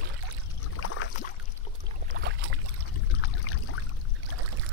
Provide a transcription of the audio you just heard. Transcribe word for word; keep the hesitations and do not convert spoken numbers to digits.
(no speech)